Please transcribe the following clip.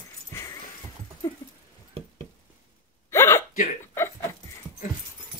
Get it.